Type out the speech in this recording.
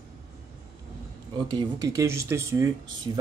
Ok, vous cliquez juste sur suivant.